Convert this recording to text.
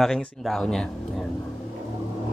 Aking dahon niya. Ayan.